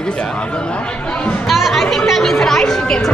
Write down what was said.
I think that means that I should get to